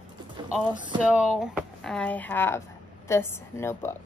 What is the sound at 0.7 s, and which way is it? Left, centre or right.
Speech, centre.